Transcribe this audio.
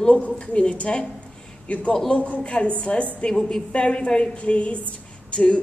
Local community, you've got local councillors, they will be very, very pleased to